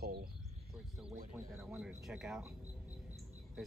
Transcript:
Pole towards the waypoint that I wanted to check out. There's